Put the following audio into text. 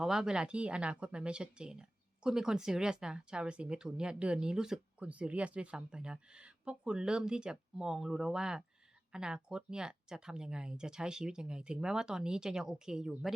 ราะว่าเวลาที่อนาคตมันไม่ชัดเจนอะคุณเป็นคนซีเรียสนะชาวราศีเมถุนเนี่ยเดือนนี้รู้สึกคุณซีเรียสด้วยซ้ำไปนะเพราะคุณเริ่มที่จะมองรู้แล้วว่า อนาคตเนี่ยจะทำยังไงจะใช้ชีวิตยังไง ถึงแม้ว่าตอนนี้จะยังโอเคอยู่ไม่ได้